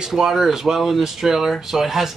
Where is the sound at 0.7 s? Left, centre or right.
Centre.